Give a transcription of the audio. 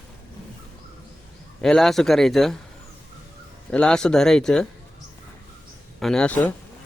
याला असं करायचं, याला असं धरायचं आणि असं.